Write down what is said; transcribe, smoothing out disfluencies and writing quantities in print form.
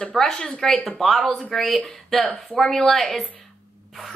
The brush is great, the bottle's great, the formula is